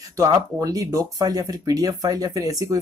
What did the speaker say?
तो आप only dock file या फिर PDF file या फिर ऐसी कोई